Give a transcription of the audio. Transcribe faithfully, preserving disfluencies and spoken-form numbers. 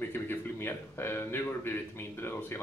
Mycket, mycket mer. Eh, nu har det blivit mindre de senaste.